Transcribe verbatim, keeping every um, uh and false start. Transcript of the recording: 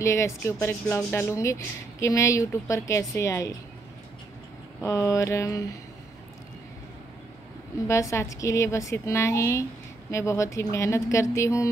मिलेगा, इसके ऊपर एक ब्लॉग डालूँगी कि मैं यूट्यूब पर कैसे आई। और बस आज के लिए बस इतना ही। मैं बहुत ही मेहनत करती हूँ।